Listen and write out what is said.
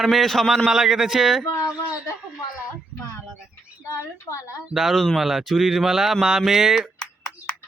মেয়ে সমান মালা গেঁথেছে। বাবা, দেখো মালা, মালা দেখো, দারুণ মালা। দারুণ মালা, চুরির মালা, মা মেয়ে।